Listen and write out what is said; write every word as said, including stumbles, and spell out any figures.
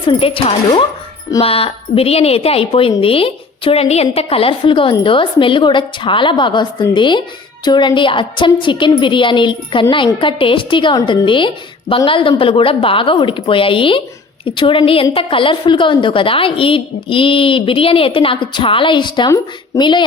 ఉంటే చాలు, మా బిర్యానీ అయితే అయిపోయింది. చూడండి ఎంత కలర్ఫుల్గా ఉందో, స్మెల్ కూడా చాలా బాగా వస్తుంది. చూడండి, అచ్చం చికెన్ బిర్యానీ కన్నా ఇంకా టేస్టీగా ఉంటుంది. బంగాళదుంపలు కూడా బాగా ఉడికిపోయాయి. చూడండి ఎంత కలర్ఫుల్గా ఉందో కదా. ఈ ఈ బిర్యానీ అయితే నాకు చాలా ఇష్టం. మీలో.